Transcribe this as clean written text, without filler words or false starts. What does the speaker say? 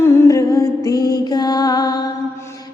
సమృద్ధిగా.